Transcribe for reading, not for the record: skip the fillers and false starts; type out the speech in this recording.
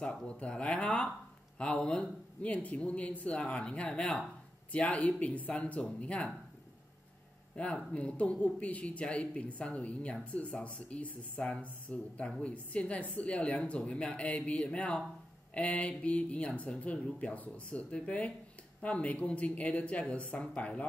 Water 来哈，好，我们念题目念一次啊，你看有没有？甲、乙、丙三种，你看，那某动物必须甲、乙、丙三种营养，至少11、13、15单位。现在饲料两种有没有？A、B 有没有？A、B 营养成分如表所示，对不对？那每公斤 A 的价格300咯。